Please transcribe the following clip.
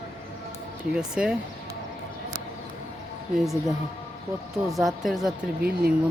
ঠিক আছে। এই যে দেখো কত জাতের জাতের বিল্ডিং।